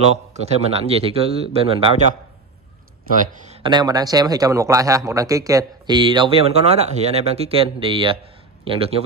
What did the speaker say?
Cần thêm hình ảnh gì thì cứ bên mình báo cho. Rồi anh em mà đang xem thì cho mình một like ha, một đăng ký kênh. Thì đầu video mình có nói đó, thì anh em đăng ký kênh thì nhận được những.